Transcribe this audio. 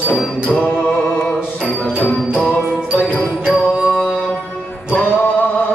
Shambho Shiva Shambho Swayambho.